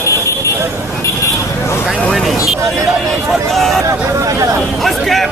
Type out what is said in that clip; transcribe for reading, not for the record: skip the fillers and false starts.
আজকে।